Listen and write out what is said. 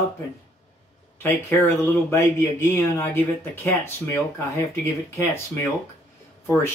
Up and take care of the little baby again. I give it the cat's milk. I have to give it cat's milk for a